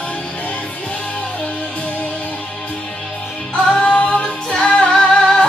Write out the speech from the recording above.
All the time.